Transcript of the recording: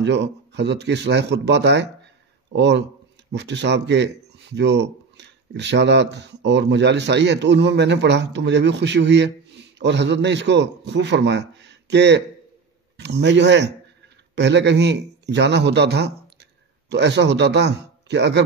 जो हज़रत की इस्लाह खुतबात आए और मुफ्ती साहब के जो इरशादात और मजालिस आई है तो उनमें मैंने पढ़ा तो मुझे भी खुशी हुई है। और हज़रत ने इसको खूब फरमाया कि मैं जो है पहले कहीं जाना होता था तो ऐसा होता था कि अगर।